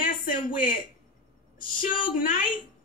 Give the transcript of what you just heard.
Messing with Suge Knight.